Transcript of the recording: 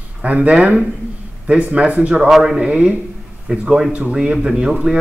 And then this messenger RNA is going to leave the nucleus.